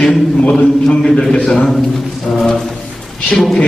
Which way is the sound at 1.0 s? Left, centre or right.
Centre.